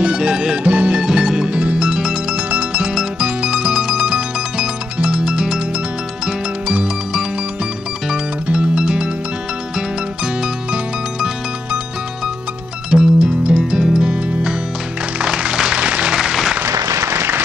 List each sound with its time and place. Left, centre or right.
0.0 s music: centre
1.8 s music: centre
8.1 s music: centre
12.9 s music: right
16.2 s applause: centre
16.6 s applause: right